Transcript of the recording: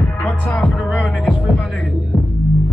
One time for the real niggas, free my niggas.